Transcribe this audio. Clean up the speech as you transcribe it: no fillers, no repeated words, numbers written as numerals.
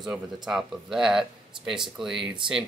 Over the top of that, it's basically the same.